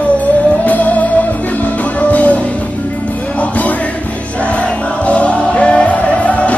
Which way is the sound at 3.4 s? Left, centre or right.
Left.